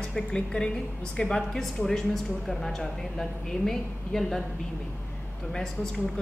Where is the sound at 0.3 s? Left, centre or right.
Centre.